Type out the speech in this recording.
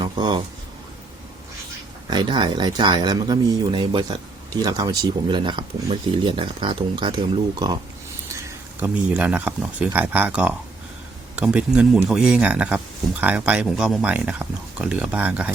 แล้วก็ รายได้รายจ่ายอะไรมันก็มีอยู่ในบริษัทที่เราทำบัญชีผมอยู่แล้วนะครับ ผมไม่ซีเรียสนะครับค่าเทอมลูก ก็มีอยู่แล้วนะครับเนาะซื้อขายผ้าก็ เป็นเงินหมุนเขาเองอะนะครับ ผมขายออกไปผมก็เอามาใหม่นะครับเนาะก็เหลือบ้างก็ให้